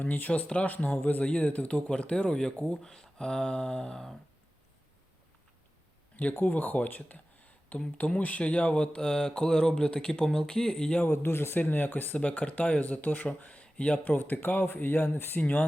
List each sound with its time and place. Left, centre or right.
0.0 s speech: left; by 4.1 s centre
6.4 s speech: left; by 11.0 s centre
11.0 s speech: left
11.6 s speech: left
15.4 s speech: left